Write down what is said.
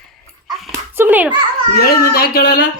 ಸುಮ್ಮನೆ ಇರು. ಹೇಳಿದ ಯಾಕೆ ಕೇಳಲ್ಲ?